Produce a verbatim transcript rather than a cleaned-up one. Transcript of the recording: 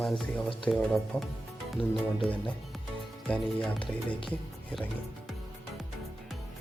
മാനസികാവസ്ഥയോടൊപ്പം നിന്നുകൊണ്ട് തന്നെ ഞാൻ ഈ യാത്രയിലേക്ക് ഇറങ്ങി.